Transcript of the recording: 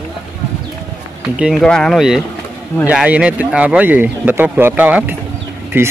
Iki engko anu ya. Ya ini apa iki? Betul botol.